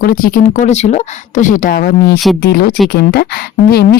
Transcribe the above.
করে চিকেন করেছিল, তো সেটা আবার নিয়ে এসে দিল চিকেনটা। কিন্তু এমনি।